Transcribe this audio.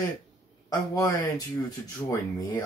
I wanted you to join me.